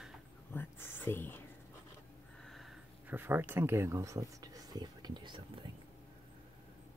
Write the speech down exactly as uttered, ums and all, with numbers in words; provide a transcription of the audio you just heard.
Let's see. For farts and giggles, let's just see if we can do something.